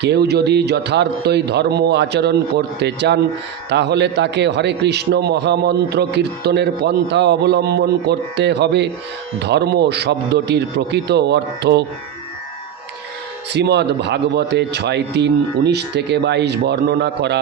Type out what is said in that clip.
কেউ যদি যথার্থই ধর্ম আচরণ করতে চান, তাহলে তাকে হরে কৃষ্ণ মহামন্ত্র কীর্তনের পন্থা অবলম্বন করতে হবে। ধর্ম শব্দটির প্রকৃত অর্থ শ্রীমদ্ ভাগবতে 6.3.19 থেকে 22 বর্ণনা করা।